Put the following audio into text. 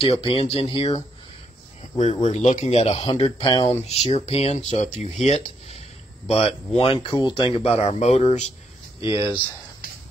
Steel pins in here. We're looking at a 100-pound shear pin, so if you hit, but one cool thing about our motors is